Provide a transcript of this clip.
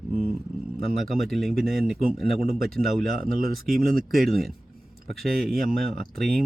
നന്നാക്കാൻ പറ്റില്ലെങ്കിൽ പിന്നെ എന്നെ കൊണ്ടും പറ്റുണ്ടാവില്ല എന്നുള്ളൊരു സ്കീമിൽ നിൽക്കുകയായിരുന്നു ഞാൻ. പക്ഷേ ഈ അമ്മ അത്രയും.